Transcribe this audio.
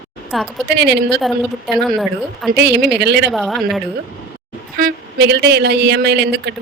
కాకపోతే నేను 8వ తరంలో పుట్టాను అన్నాడు. అంటే ఏమీ మిగలలేదా బావా అన్నాడు. మిగిలితే ఇలా ఈఎంఐలు ఎందుకు?